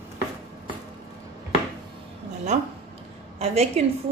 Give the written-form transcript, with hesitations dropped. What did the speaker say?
Voilà. Avec une